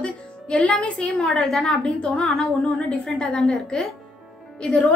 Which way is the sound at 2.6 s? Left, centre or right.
Centre.